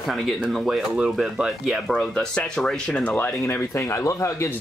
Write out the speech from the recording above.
Kind of getting in the way a little bit, but yeah, bro, the saturation and the lighting and everything. I love how it gives